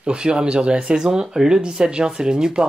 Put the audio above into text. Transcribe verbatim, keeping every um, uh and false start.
Au fur et à mesure de la saison, le dix-sept juin, c'est le Newport.